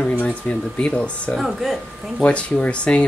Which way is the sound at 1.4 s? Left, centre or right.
Centre.